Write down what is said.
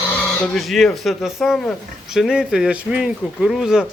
Тобі ж є все те саме: пшениця, ячмінь, кукуруза.